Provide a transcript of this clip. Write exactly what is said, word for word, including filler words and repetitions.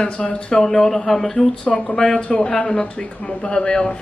Sen så har jag två lådor här med rotsakerna. Jag tror även att vi kommer behöva göra.